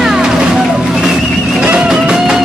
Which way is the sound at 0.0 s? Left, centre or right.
Centre.